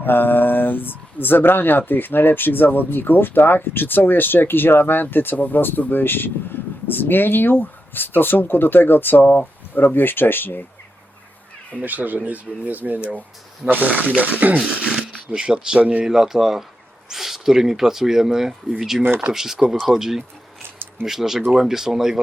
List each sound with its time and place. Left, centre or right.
0.0 s speech: left
11.8 s speech: right
14.7 s speech: right
15.4 s speech: centre
16.0 s speech: centre
19.0 s speech: right
19.3 s speech: centre